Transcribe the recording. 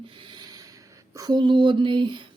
Холодний.